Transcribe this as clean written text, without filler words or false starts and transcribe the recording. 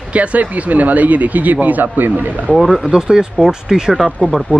कैसा पीस मिलने वाला है, ये देखिए, ये पीस आपको ये मिलेगा। और दोस्तों ये sports T shirt आपको भरपूर।